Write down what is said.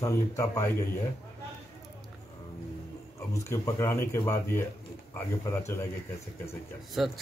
संलिप्तता पाई गई है। अब उसके पकड़ाने के बाद ये आगे पता चलेगा कैसे कैसे क्या। सर।